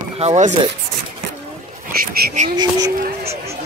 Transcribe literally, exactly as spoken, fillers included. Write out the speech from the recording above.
How was it?